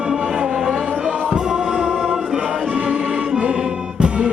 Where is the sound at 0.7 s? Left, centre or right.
Right.